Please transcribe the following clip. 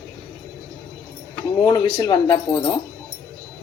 3 whistle வந்தால் போதும்.